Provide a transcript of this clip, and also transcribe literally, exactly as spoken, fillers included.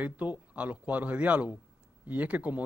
A los cuadros de diálogo. Y es que, como